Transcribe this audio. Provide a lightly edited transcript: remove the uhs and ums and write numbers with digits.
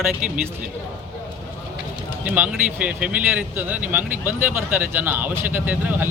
ಮಾಡೋಕ್ಕೆ ಮೀಸಲಿಡು. ನಿಮ್ಮ ಅಂಗಡಿ ಫೆಮಿಲಿಯರ್ ಇತ್ತು ಅಂದರೆ ನಿಮ್ಮ ಅಂಗಡಿಗೆ ಬಂದೇ ಬರ್ತಾರೆ ಜನ. ಅವಶ್ಯಕತೆ ಇದ್ದರೆ.